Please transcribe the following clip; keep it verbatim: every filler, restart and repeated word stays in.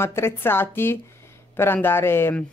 Attrezzati per andare.